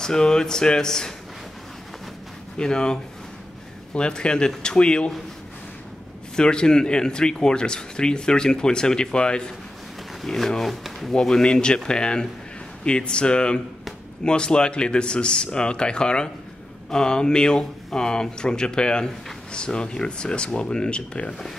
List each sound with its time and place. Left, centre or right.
0.0 s speech: centre
2.6 s speech: centre
6.3 s speech: centre
10.2 s speech: centre
11.1 s speech: centre